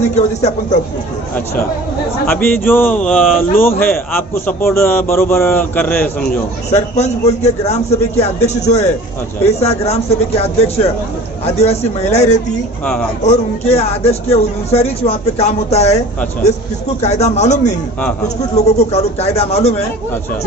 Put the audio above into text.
की वजह से अपन तहफ़्फ़ुज़ किए। अच्छा, अभी जो लोग हैं आपको सपोर्ट बरोबर कर रहे हैं समझो। सरपंच बोल के ग्राम सभा के अध्यक्ष जो है, पैसा ग्राम सभा के अध्यक्ष आदिवासी महिलाएं रहती और उनके आदेश के अनुसार ही वहाँ पे काम होता है। ये किसको कायदा मालूम नहीं, कुछ कुछ लोगों को कायदा मालूम है।